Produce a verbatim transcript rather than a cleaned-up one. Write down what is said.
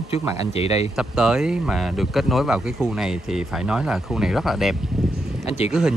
Trước mặt anh chị đây, sắp tới mà được kết nối vào cái khu này thì phải nói là khu này rất là đẹp. Anh chị cứ hình.